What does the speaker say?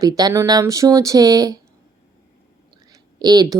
પિતાનું નામ શું છે? એ.